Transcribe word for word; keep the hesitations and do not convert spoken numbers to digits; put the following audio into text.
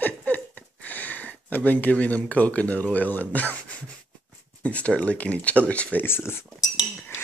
I've been giving them coconut oil and they start licking each other's faces.